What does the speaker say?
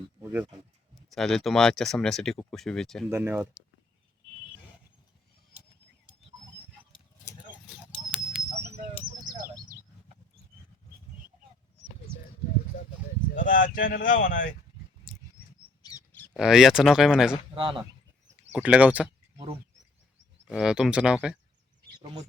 उजव्याच खांदी. चालेल, तुम्हाला आजच्या सामन्यासाठी खूप खूप शुभेच्छा. धन्यवाद. दादा, चॅनल गावा नाही. याचं नाव काय म्हणायचं? राणा. कुठल्या गावचा? मुरुम. तुमचं नाव काय? प्रमोद.